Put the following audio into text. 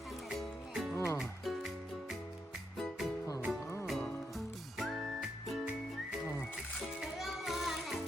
ทำแบบนี้แหละ อืม อืม อืม